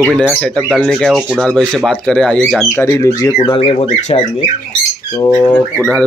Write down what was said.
भी नया सेटअप डालने का है वो कुणाल भाई से बात करें, आइए जानकारी लीजिए। कुणाल भाई बहुत अच्छे आदमी है, तो कुणाल।